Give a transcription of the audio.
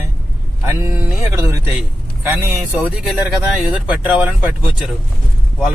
అన్నీ ఇక్కడ దొరుకుతాయి. కానీ సౌదీకి వెళ్ళారు కదా, ఏదో ఒకటి పట్టు రావాలని పట్టుకొచ్చారు. వాళ్ళ.